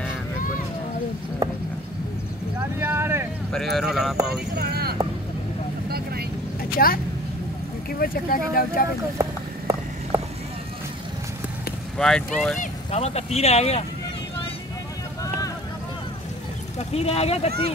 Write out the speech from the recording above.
मेरे को नहीं। पर रोला ना पाओ। अच्छा, क्योंकि वो चक्का कितना ऊंचा। White ball. बाबा 31 रह गया, 31 रह गया, 31।